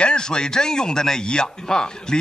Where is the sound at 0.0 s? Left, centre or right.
Left.